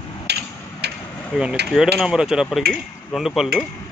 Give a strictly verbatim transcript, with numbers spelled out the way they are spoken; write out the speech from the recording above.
ఇదిగోండి, ఏడో నెంబర్ వచ్చేటప్పటికి రెండు పళ్ళు.